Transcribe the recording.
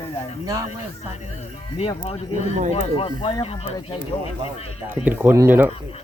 ເປັນຄົນຢູ່ເນາະ.